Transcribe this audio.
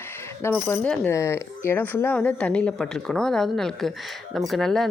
நமக்கு வந்து அந்த இடம் ஃபுல்லாக வந்து தண்ணியில் பட்டிருக்கணும். அதாவது நமக்கு நல்லா.